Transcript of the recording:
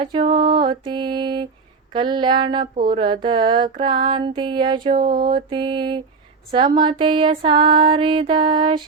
ಜ್ಯೋತಿ, ಕಲ್ಯಾಣಪುರದ ಕ್ರಾಂತಿಯ ಜ್ಯೋತಿ, ಸಮತೆಯ ಸಾರಿದ.